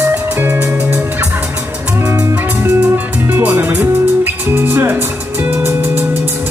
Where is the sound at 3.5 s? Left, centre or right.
Right.